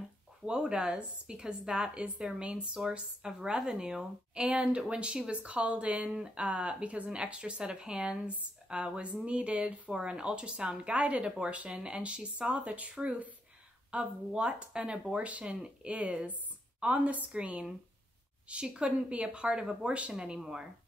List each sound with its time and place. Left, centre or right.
0.5 s a woman's voice: centre
13.9 s a woman's voice: centre